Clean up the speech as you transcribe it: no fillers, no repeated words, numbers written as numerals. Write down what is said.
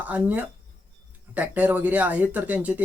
अन्य ट्रॅक्टर वगैरे आहेत तर त्यांचे ते.